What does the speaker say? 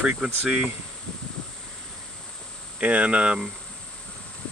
Frequency, and.